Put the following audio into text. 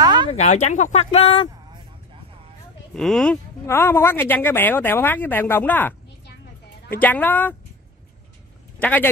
Cái cờ trắng phắt phắt đó. Ừ, đó phắt phắt ngay chân cái bè của Tèo phát với Tèo Tùng đó. Cái chân đó. Chắc ở.